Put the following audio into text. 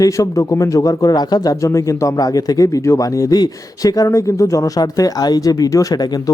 সেই সব ডকুমেন্ট জোগাড় করে রাখা, যার জন্যই কিন্তু আমরা আগে থেকে ভিডিও বানিয়ে দিই। সে কারণেই কিন্তু জনস্বার্থে এই যে ভিডিও সেটা কিন্তু।